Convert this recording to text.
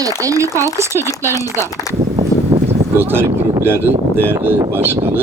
Evet, en büyük alkış çocuklarımıza. Rotary Kulüplerin değerli başkanı.